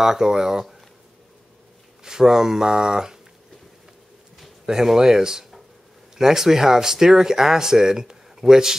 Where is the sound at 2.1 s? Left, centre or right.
Centre.